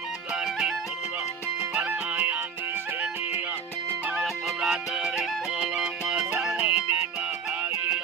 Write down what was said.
(no speech)